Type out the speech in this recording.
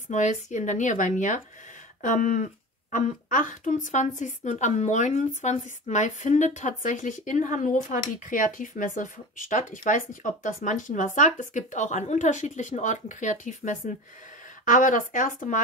Neues hier in der Nähe bei mir. Am 28. und am 29. Mai findet tatsächlich in Hannover die Kreativmesse statt. Ich weiß nicht, ob das manchen was sagt. Es gibt auch an unterschiedlichen Orten Kreativmessen. Aber das erste Mal